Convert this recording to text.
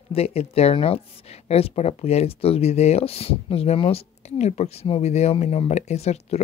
De Eternals. Gracias por apoyar estos videos. Nos vemos en el próximo video. Mi nombre es Arturo.